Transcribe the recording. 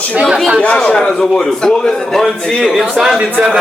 Я ще раз говорю, були гонці, він сам від себе.